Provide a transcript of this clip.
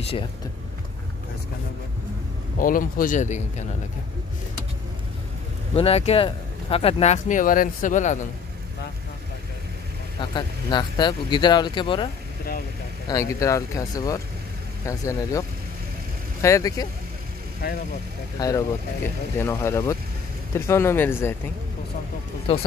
Deyishyapti. Qaysi kanal? Olimxo'ja degan kanal aka. Buni aka faqat naqdmi yo variant qilsa bo'ladimi? Naqd, naqd aka. Faqat naqdda. Bu gidravlika bor-a? Gidravlika aka. Ha, gidravlikasi bor. Konditsioner yo'q. Qayerdiki? Xayrobod. Xayrobodniki. Denov Xayrobod. Telefon nomeringizni ayting. 99.